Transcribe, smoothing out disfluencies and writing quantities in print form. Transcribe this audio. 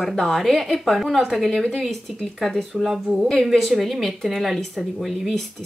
Guardare, e poi una volta che li avete visti cliccate sulla V e invece ve li mette nella lista di quelli visti.